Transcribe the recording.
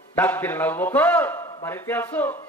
ডাক দিলেন, আবু বকর বাড়িতে আসো?